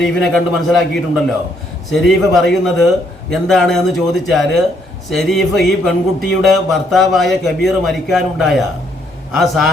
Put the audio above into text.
ഷെരീഫിനെ കണ്ട് മനസ്സിലാക്കിയിട്ടുണ്ടല്ലോ. ഷെരീഫ് പറയുന്നത് എന്താണ് എന്ന് ചോദിച്ചാൽ, ഷെരീഫ് ഈ പെൺകുട്ടിയുടെ ഭർത്താവായ കബീർ മരിക്കാനുണ്ടായ ആ